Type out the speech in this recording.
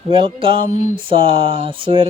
Welcome sa Swerte.